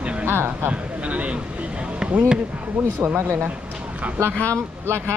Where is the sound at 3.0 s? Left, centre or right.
Right.